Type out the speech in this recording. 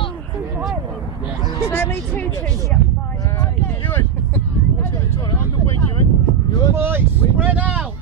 Only 2-2 up the Ewan, on the wing, Ewan. Boys, spread out.